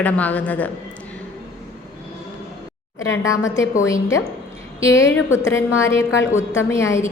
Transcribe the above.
പ്രകടമാകുന്നത്. രണ്ടാമത്തെ പോയിന്റ്, 7 പുത്രന്മാരേക്കാൾ ഉത്തമയായിരിക്കും.